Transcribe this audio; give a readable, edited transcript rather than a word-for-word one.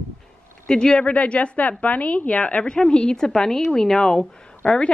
Did you ever digest that bunny? Yeah, every time he eats a bunny, we know. Or every time